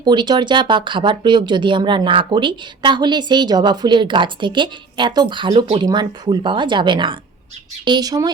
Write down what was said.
পরিচর্যা বা খাবার প্রয়োগ যদি আমরা না করি, তাহলে সেই জবা ফুলের গাছ থেকে এত ভালো পরিমাণ ফুল পাওয়া যাবে না। এই সময়।